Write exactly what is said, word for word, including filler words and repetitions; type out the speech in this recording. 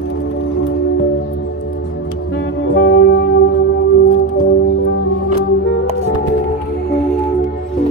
(no speech)